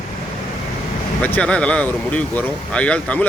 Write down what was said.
வச்சா தான் இதெல்லாம் ஒரு முடிவுக்கு வரும். ஆகையால் தமிழ்.